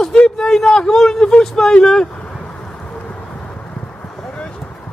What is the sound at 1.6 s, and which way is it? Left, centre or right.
Vehicle, centre.